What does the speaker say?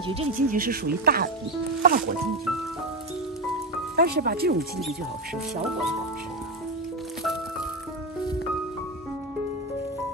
这个金桔是属于大果金桔，但是吧，这种金桔最好吃，小果的好吃。